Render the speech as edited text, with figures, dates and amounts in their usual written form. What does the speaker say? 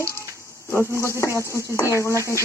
রসুন কুচি, পেঁয়াজ কুচি দিয়ে এগুলোকে।